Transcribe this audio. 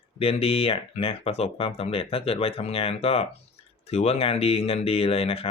เรียนดีอ่ะนะประสบความสำเร็จถ้าเกิดวัยทำงานก็ ถือว่างานดีเงินดีเลยนะครับ